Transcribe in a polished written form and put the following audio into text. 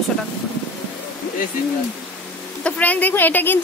টাকা। তো ফ্রেন্ড দেখুন, এটা কিন্তু।